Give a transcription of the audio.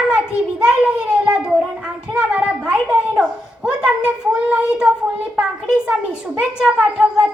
માંથી વિદાય લઈ રહેલા ધોરણ 8ના મારા ભાઈ બહેનો, હું તમને ફૂલ નહીં તો ફૂલની પાંખડી સમી શુભેચ્છા પાઠવવા.